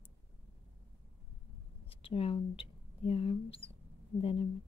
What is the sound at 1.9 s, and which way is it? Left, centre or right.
Speech, centre.